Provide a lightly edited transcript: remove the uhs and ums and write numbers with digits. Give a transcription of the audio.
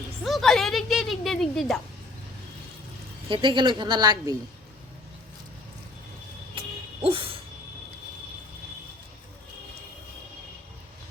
খালি এদিক দিয়ে এদিক দিয়ে এদিক দিয়ে দাও। খেতে গেলে ওইখানটা লাগবেই। উফ।